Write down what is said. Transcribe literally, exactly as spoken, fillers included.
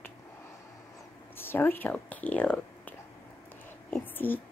So, so cute. You can see.